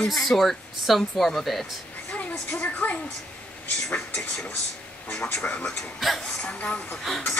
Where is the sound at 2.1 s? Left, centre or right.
Left.